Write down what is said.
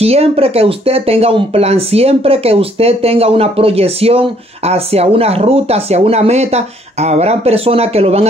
Siempre que usted tenga un plan, siempre que usted tenga una proyección hacia una ruta, hacia una meta, habrán personas que lo van